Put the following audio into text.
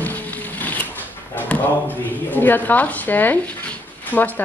Dann brauchen wir hier Lieber draufstellen. Mach.